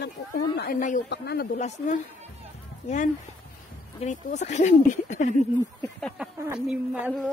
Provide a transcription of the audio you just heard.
Oh, nayupak na, nadulas na. Yan. Ganito sa kalandian. Animal.